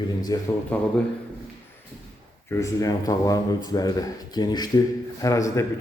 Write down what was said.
Birinci yataq otağıdır. Görürsünüz, yəni otaqların ölçüləri də genişdir. Ərazidə bütün